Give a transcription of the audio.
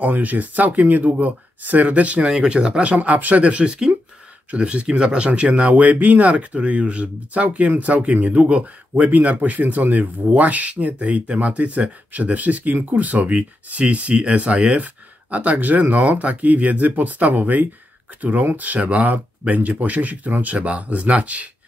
On już jest całkiem niedługo. Serdecznie na niego Cię zapraszam, a przede wszystkim zapraszam Cię na webinar, który już całkiem, całkiem niedługo. Webinar poświęcony właśnie tej tematyce, przede wszystkim kursowi CCSIF, a także no, takiej wiedzy podstawowej, którą trzeba będzie posiąść i którą trzeba znać.